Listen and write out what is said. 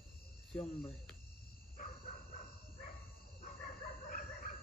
Sí, hombre.